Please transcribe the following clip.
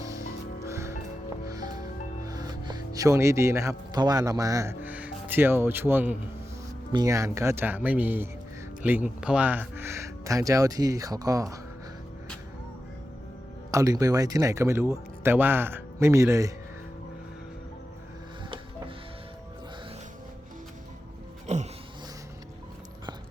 ช่วงนี้ดีนะครับ เพราะว่าเรามาเที่ยวช่วง มีงานก็จะไม่มี ลิง เพราะว่า ทางเจ้าที่เขาก็ เอาลิงไปไว้ที่ไหนก็ไม่รู้ แต่ว่าไม่มีเลย